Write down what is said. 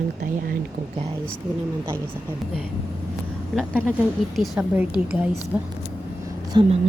Tayaan ko, guys. Doon naman tayo sa kabila. Wala talagang iti sa birdie, guys ba? Sa mga